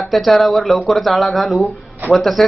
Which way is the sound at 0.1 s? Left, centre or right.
Centre.